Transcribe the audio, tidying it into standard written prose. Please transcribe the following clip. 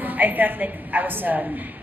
I felt like I was